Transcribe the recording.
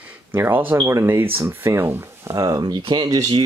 You're also going to need some film. You can't just use